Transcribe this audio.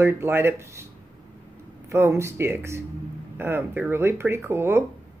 Light up foam sticks. They're really pretty cool.